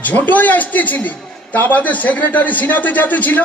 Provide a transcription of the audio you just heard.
ঝোঁটোই আসতেছিলি, তা বাদে সেক্রেটারি সিনাতে যাতেছিল।